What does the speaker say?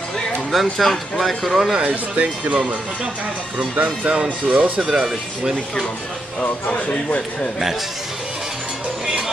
From downtown to Playa Corona is 10 kilometers. From downtown to El Cedral is 20 kilometers. Oh, okay. So we went 10. Matches.